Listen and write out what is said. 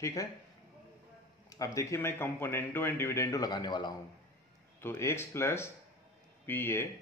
ठीक है, अब देखिए मैं componendo and dividendo लगाने वाला हूं। तो x plus P A।